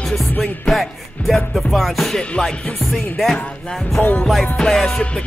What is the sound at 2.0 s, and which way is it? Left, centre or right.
Music, centre.